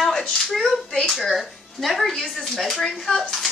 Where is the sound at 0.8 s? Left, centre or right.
Centre.